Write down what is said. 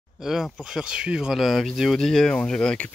Alors, pour faire suivre à la vidéo d'hier, j'avais récupéré.